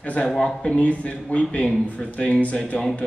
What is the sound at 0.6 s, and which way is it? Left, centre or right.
Speech, left.